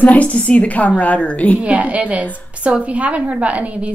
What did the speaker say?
Nice to see the camaraderie. Yeah, it is. So if you haven't heard about any of these